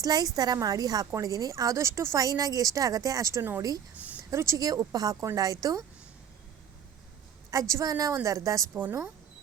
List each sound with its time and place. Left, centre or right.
0.0 s a woman's voice: right
2.2 s a woman's voice: right
7.5 s a woman's voice: right
8.7 s speech: right